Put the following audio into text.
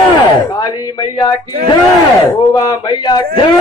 काली मैया की जय, गोवा मैया की।